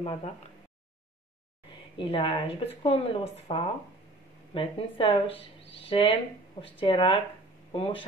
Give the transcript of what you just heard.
المذاق. إلى عجبتكم الوصفة ما تنساوش j'aime واشتراك.